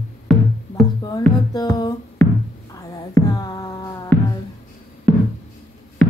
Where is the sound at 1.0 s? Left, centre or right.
Centre.